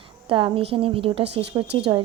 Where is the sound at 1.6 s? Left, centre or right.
Right.